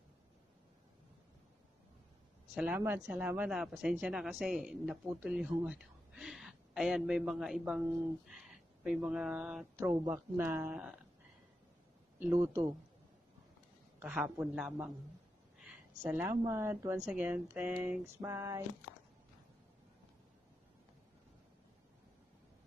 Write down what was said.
Salamat, salamat ah. Pasensya na kasi naputol yung ano. Ayan, may mga throwback na luto kahapon lamang. Salamat once again. Thanks. Bye.